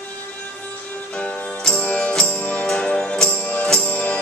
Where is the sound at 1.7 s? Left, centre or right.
Centre.